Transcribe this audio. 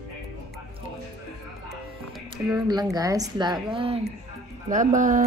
Ano lang guys, laban. Laban.